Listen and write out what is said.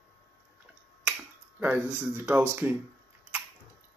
Guys, this is the cow skin.